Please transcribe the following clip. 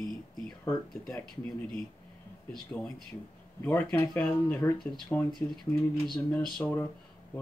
The hurt that that community is going through. Nor can I fathom the hurt that it's going through the communities in Minnesota.